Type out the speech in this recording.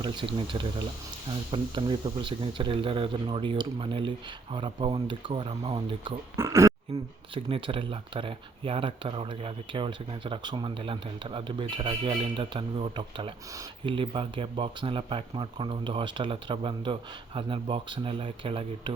Signature ಇರಲ್ಲ. Tanvi paper signature ಇಲ್ಲದೆ ಇರೋದನ್ನ ನೋಡಿ ಇವ್ರ ಮನೇಲಿ ಅವರಪ್ಪ ಒಂದು ದಿಕ್ಕು, ಅವ್ರ ಅಮ್ಮ ಒಂದು ದಿಕ್ಕು. ಇನ್ನು ಸಿಗ್ನೇಚರ್ ಎಲ್ಲ ಹಾಕ್ತಾರೆ, ಯಾರು ಹಾಕ್ತಾರೆ ಅವಳಿಗೆ? ಅದಕ್ಕೆ ಅವಳು ಸಿಗ್ನೇಚರ್ ಹಾಕ್ಸ್ಕೊಂಬಂದಿಲ್ಲ ಅಂತ ಹೇಳ್ತಾರೆ. ಅದು ಬೇಜಾರಾಗಿ ಅಲ್ಲಿಂದ ತನ್ವಿ ಹೊರ್ಟೋಗ್ತಾಳೆ. ಇಲ್ಲಿ ಭಾಗ್ಯ ಬಾಕ್ಸ್ನೆಲ್ಲ ಪ್ಯಾಕ್ ಮಾಡಿಕೊಂಡು ಒಂದು ಹಾಸ್ಟೆಲ್ ಹತ್ರ ಬಂದು ಅದನ್ನ ಬಾಕ್ಸನ್ನೆಲ್ಲ ಕೆಳಗಿಟ್ಟು.